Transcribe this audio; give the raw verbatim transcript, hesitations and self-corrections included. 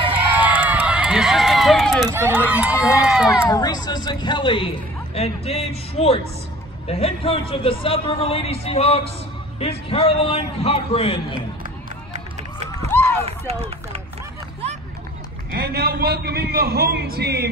The assistant coaches for the Lady Seahawks are Teresa Zakelli and Dave Schwartz. The head coach of the South River Lady Seahawks is Caroline Cochran. And now welcoming the home team.